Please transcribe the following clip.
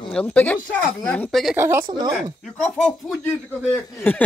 Eu não peguei. Não sabe, né? Não peguei cachaça, não. É. E qual foi o fudido que eu veio aqui?